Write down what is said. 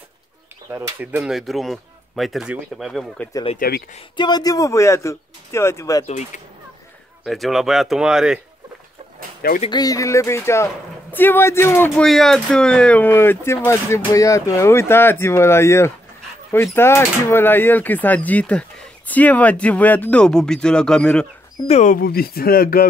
Dar o să-i dăm noi drumul mai târziu. Uite, mai avem un cățel aici mic. Ce face, mă, băiatul? Ce face băiatul mic? Mergem la băiatul mare. Ia uite găinile pe aici. Ce face, mă, băiatul meu, mă? Ce face băiatul meu? Uitați-vă la el. Uitați-vă la el că se agită. Ce face băiatul? Dă o bubiță la cameră. Dă o bubiță la cameră.